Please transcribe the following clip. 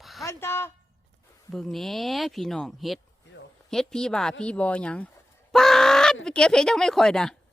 Panda! เบิ่งแหน่พี่น้องเห็ด เห็ดผีบ่าผีบอหยังปาดไปเก็บเห็ดยังไม่ค่อยนะ